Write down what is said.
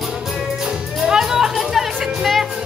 Oh non, arrêtez avec cette merde.